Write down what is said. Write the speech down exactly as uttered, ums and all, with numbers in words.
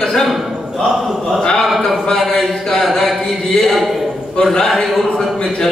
कसम, आप कफ़ारा इसका अदा कीजिए और राह उल्फत में चल।